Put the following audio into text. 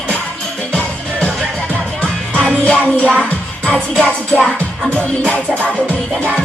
아니 아니야, 아직 아직이야. 아무리 날 잡아도 네가 난.